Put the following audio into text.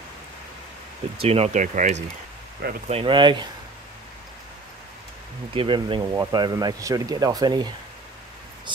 But do not go crazy. Grab a clean rag, give everything a wipe over, making sure to get off any